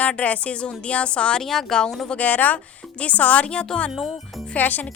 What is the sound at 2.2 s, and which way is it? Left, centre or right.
A woman's voice, left.